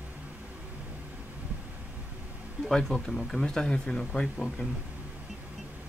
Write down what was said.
¿Cuál Pokémon? ¿Qué me estás diciendo? ¿Cuál Pokémon?